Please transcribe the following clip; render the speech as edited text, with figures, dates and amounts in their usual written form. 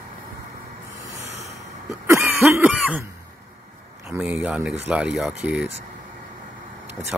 I mean, y'all niggas lie to y'all kids. And tell